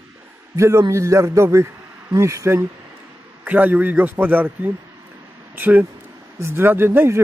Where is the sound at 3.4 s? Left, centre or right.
Right.